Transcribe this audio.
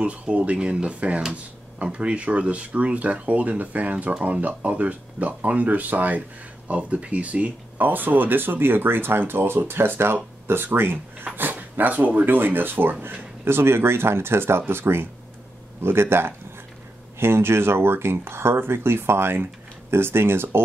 Holding in the fans. I'm pretty sure the screws that hold in the fans are on the underside of the PC. Also, this will be a great time to also test out the screen. That's what we're doing this for. This will be a great time to test out the screen. Look at that. Hinges are working perfectly fine. This thing is